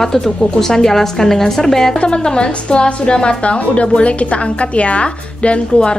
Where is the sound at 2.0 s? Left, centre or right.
Left.